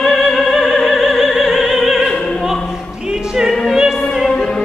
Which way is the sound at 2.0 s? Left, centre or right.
Left.